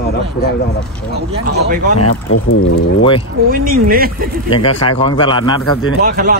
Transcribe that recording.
เอาไปก่อน ครับ โอ้โห โอ้ย นิ่งเลย ยังกับขายของตลาดนัดครับทีนี้ ว่าคันรอด